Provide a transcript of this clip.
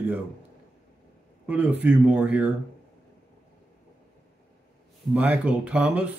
Go. We'll do a few more here. Michael Thomas.